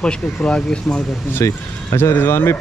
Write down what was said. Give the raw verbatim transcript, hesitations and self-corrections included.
खुश्क खुराक इस्तेमाल करते हैं। सही। अच्छा रिजवान भाई।